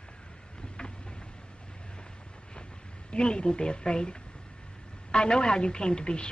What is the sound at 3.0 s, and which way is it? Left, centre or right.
A man's voice, left.